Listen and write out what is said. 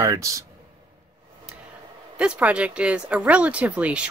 This project is a relatively